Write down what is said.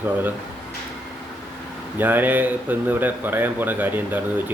സ്വാഗതം. ഞാൻ ഇപ്പം ഇന്നിവിടെ പറയാൻ പോണ കാര്യം എന്താണെന്ന് വെച്ച്.